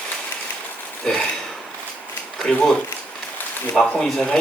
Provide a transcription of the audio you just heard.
네. 그리고 이 막후 인사를.